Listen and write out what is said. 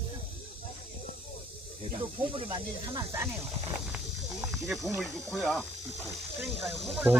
이거 보물을 만들기 사만 싸네요. 이게 보물 6호야. 그러니까요. 보물을.